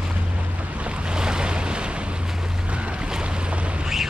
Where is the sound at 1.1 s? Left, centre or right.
Centre.